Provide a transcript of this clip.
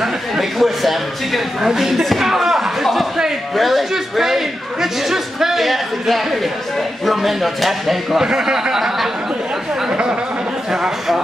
Make it worse, Sam. It's just pain. Really? It's just pain. It's just pain. Yes, exactly. Real men don't tap ankle.